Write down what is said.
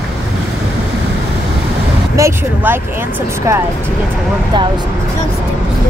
Make sure to like and subscribe to get to 1,000.